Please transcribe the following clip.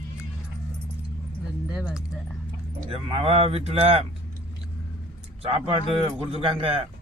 ரெண்டே வார்த்தை. என் மவா வீட்டில் சாப்பாடு கொடுத்துருக்காங்க.